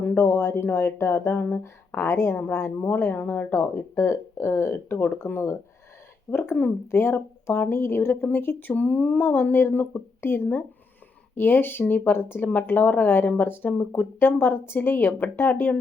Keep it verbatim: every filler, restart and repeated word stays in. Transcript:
ഉണ്ടോ ആര്യനുമായിട്ട്? അതാണ് ആരെയാണ്, നമ്മുടെ അൻമോളെയാണ് കേട്ടോ ഇട്ട് ഇട്ട് കൊടുക്കുന്നത്. ഇവർക്കൊന്നും വേറെ പണിയില്ല. ഇവരൊക്കെ നോക്കി ചുമ്മാ വന്നിരുന്ന് കുത്തിയിരുന്ന് ഏഷണി പറച്ചിൽ, മറ്റുള്ളവരുടെ കാര്യം പറച്ചിൽ, കുറ്റം പറച്ചിൽ, എവിടെ അടി.